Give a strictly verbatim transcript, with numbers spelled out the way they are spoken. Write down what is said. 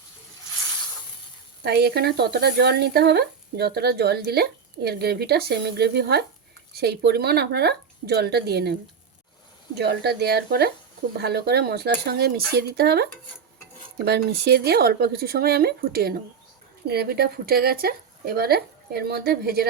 তাই এখানে ততটা জল নিতে হবে, যতটা জল দিলে এর গ্রেভিটা সেমি গ্রেভি হয় সেই পরিমাণ আপনারা জলটা দিয়ে নেবেন। জলটা দেওয়ার পরে খুব ভালো করে মশলার সঙ্গে মিশিয়ে দিতে হবে। এবার মিশিয়ে দিয়ে অল্প কিছু সময় আমি ফুটিয়ে নেব। গ্রেভিটা ফুটে গেছে। এবারে এর মধ্যে ভেজে।